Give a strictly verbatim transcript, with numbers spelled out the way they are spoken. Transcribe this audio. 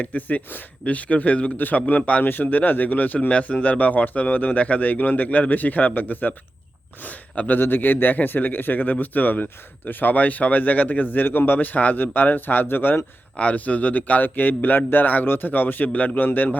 দেখতেছি, বিশেষ করে ফেসবুকে তো সবগুলো পারমিশন দেয় না, যেগুলো হচ্ছে মেসেঞ্জার বা হোয়াটসঅ্যাপের মাধ্যমে দেখা যায়, এগুলো দেখলে আর বেশি খারাপ লাগতেছে। আপনারা যদি কেউ দেখেন সেক্ষেত্রে বুঝতে পারবেন। তো সবাই সবাই জায়গা থেকে যেরকমভাবে সাহায্য পারেন সাহায্য করেন। আর যদি কারো কেউ ব্লাড দেওয়ার আগ্রহ থাকে অবশ্যই ব্লাডগুলো দেন।